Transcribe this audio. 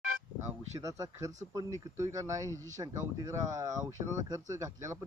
औषधाचा खर्च पण निघतोय का नाही ह्याची शंका होती, कारण औषधाचा खर्च घातलेला पण.